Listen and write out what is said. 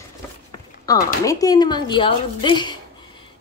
මේ තියෙන්නේ මං ගිය අවුරුද්දේ.